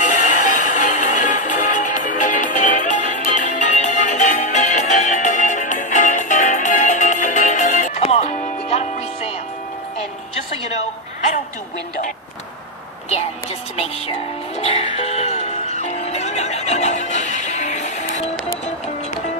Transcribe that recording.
Come on, we gotta free Sam. And just so you know, I don't do window. Again, just to make sure.